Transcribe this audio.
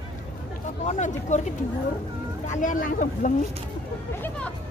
Kok kono jegur ki dhuwur, kalian langsung bleng.